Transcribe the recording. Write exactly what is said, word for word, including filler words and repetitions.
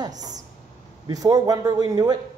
Before Wemberly knew it,